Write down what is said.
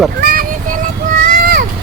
माझे.